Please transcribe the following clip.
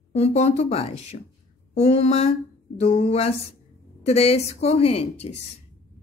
Um ponto baixo. Uma, duas, três correntes.